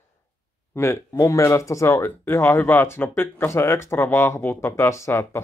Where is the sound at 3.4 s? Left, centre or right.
Left.